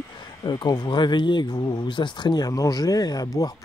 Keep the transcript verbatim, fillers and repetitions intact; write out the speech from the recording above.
Euh, quand vous vous réveillez et que vous vous astreignez à manger et à boire.